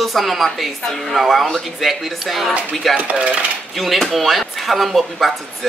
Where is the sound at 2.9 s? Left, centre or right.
Right.